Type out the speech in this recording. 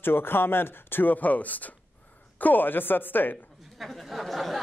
To a comment to a post. Cool, I just set state.